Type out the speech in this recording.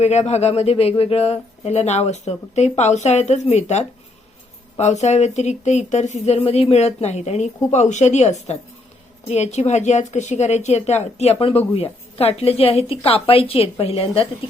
वेगळ्या भागामध्ये वेगवेगळं याला नाव असतं. फक्त हे पावसाळ्यातच मिळतात, पावसाळ्याव्यतिरिक्त इतर सीझनमध्ये मिळत नाहीत आणि खूप औषधी असतात. तर याची भाजी आज कशी करायची आहे ती आपण बघूया. काटलं जी आहे ती कापायची आहेत पहिल्यांदा, तर ती.